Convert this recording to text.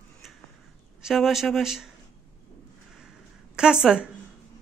شاباش، شاباش۔ کھس سا۔